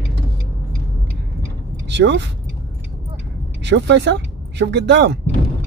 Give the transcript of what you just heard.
شوف شوف فيصل، شوف قدام.